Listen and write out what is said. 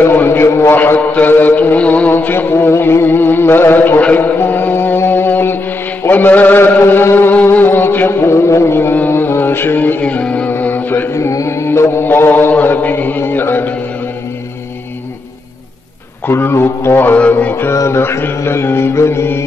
البر حتى تنفقوا مما تحبون وما تنفقوا من شيء فإن الله به عليم. كل الطعام كان حلا لبني.